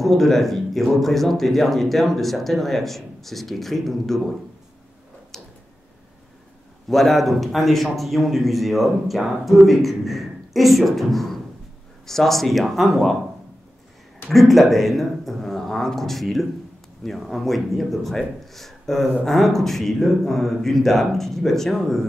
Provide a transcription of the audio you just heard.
Cours de la vie et représente les derniers termes de certaines réactions. C'est ce qu'écrit donc Daubrée. Voilà donc un échantillon du muséum qui a un peu vécu. Et surtout, ça c'est il y a un mois, Luc Labenne a un coup de fil, il y a un mois et demi à peu près, a un coup de fil d'une dame qui dit, bah tiens,